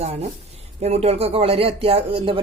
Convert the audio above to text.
പെൺകുട്ടികൾക്കൊക്കെ വളരെ എന്താ.